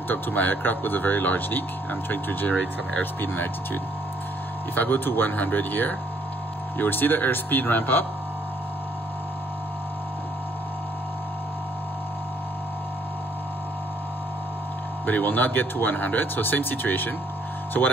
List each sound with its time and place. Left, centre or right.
0.1 s speech: left
15.0 s speech: left